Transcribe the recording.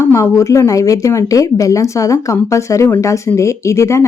మా ఊర్లో నైవేద్యం అంటే బెల్లం సాదం కంపల్సరీ ఉండాల్సిందే. ఇదిదా.